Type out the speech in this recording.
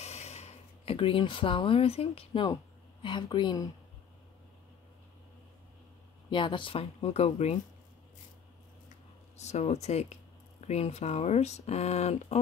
A green flower, I think. No, I have green. Yeah, that's fine. We'll go green. So we'll take green flowers and